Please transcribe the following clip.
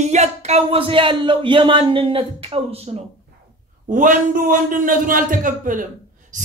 እያቃወሰ ያለው የማንነት ቀውስ ነው። ወንዱ ወንድነቱን አልተቀበለም።